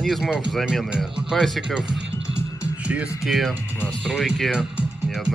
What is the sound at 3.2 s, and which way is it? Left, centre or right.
Speech, centre.